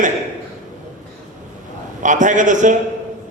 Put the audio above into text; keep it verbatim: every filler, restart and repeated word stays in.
नाही. आता आहे का तसं?